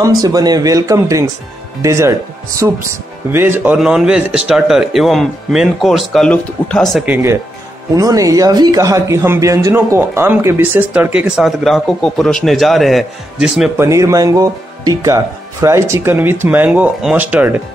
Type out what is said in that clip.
आम से बने welcome drinks, dessert, soups, veg और non veg starter एवं मेन कोर्स का लुत्फ उठा सकेंगे। उन्होंने यह भी कहा कि हम व्यंजनों को आम के विशेष तड़के के साथ ग्राहकों को परोसने जा रहे हैं, जिसमें paneer mango tikka, fry chicken with mango mustard।